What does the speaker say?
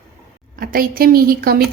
आता इथे मी ही कमी